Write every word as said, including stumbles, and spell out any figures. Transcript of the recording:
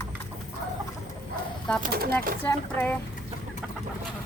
Tapos next, syempre,